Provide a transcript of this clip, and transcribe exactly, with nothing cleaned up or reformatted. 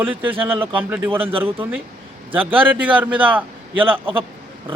Police స్టేషన్లలో complaint ఇవ్వడం జరుగుతుంది. జగ్గారెడ్డి గారి మీద ఇలా ఒక.